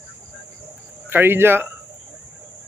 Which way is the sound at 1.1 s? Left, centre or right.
Right.